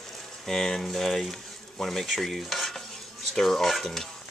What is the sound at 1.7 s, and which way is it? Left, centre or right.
Stir, centre.